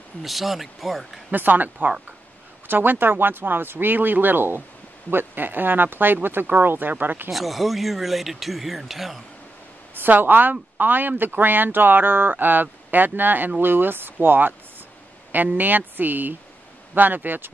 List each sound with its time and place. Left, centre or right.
0.2 s speech: centre
1.3 s speech: right
7.2 s speech: centre
9.9 s speech: right